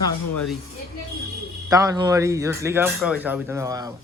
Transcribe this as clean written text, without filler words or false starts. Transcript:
તાન હું વળી રોટલી ગામ કાવે છે આવી તમે.